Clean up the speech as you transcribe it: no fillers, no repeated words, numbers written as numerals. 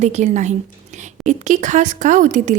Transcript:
देखील नाही. इतकी खास का होती ती?